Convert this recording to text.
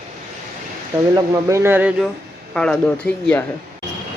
તો વ્લોગમાં બન્યા રહેજો. 10:30 થઈ ગયા છે.